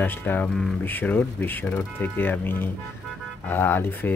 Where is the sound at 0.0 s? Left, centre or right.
Left.